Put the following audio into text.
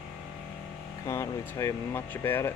Can't really tell you much about it.